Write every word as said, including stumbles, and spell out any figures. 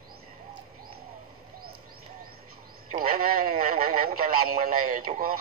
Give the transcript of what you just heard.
Chú rủ rủ rủ rủ, rủ cho lông lên đây rồi chú có.